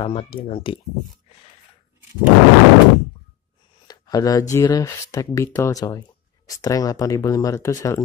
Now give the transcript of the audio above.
Amat dia nanti. Ada Giraffe Stag Beetle coy. Strength 8500, health.